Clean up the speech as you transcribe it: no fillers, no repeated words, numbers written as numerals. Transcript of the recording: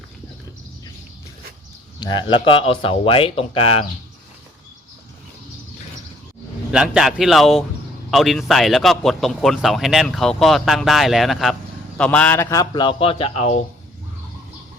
นะแล้วก็เอาเสาไว้ตรงกลาง หลังจากที่เราเอาดินใส่แล้วก็กดตรงโคนเสาให้แน่นเขาก็ตั้งได้แล้วนะครับ ต่อมานะครับเราก็จะเอา